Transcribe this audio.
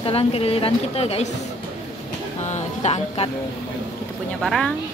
Sekarang giliran kita guys. Kita angkat kita punya barang.